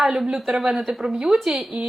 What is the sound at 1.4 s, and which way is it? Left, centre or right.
Speech, centre.